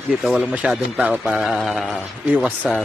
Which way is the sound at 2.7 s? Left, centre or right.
Centre.